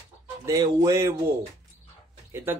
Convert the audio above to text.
de huevo. Esta